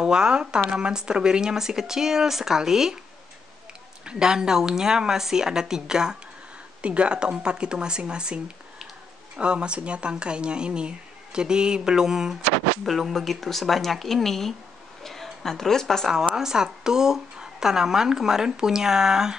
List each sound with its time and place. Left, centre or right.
0.0 s a woman's voice: centre
4.0 s a woman's voice: centre
6.8 s speech: right
9.4 s a woman's voice: right; by 16.1 s centre
16.1 s a woman's voice: centre